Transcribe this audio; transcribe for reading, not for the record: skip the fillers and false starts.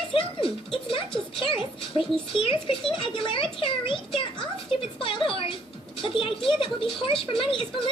Hilton. It's not just Paris. Britney Spears, Christina Aguilera, Tara Reid, they're all stupid spoiled whores. But the idea that we'll be whorish for money is